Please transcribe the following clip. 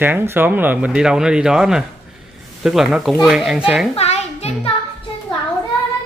Sáng sớm rồi mình đi đâu nó đi đó nè, tức là nó cũng quen ăn sáng. Ừ.